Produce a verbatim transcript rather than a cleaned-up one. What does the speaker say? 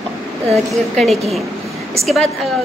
करने के हैं। इसके बाद।